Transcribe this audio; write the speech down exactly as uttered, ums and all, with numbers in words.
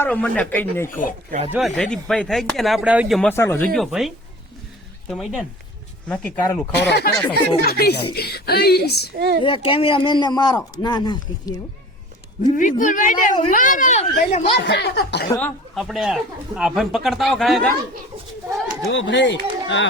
મને કઈ નાખ્યો. આ જો જયદીપભાઈ થઈ ગયા ને આપણે આવી ગયો મસાલો જોઈ ગયો ભાઈ. તો મૈદાન નક્કી કારેલું ખવડાવો ખરા તો છોકરો બિચારો. એ કેમેરામેન ને મારો ના ના કે કેવું. વિપુલભાઈ ને મારો. જો આપણે આ ભાઈ પકડતા હો ગાય ગા. જો ભાઈ આ.